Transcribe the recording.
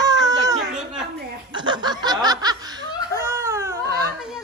มึงอย่าคิดลึกนะ เดี๋ยว